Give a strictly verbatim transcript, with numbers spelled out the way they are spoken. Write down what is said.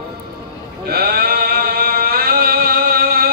لا.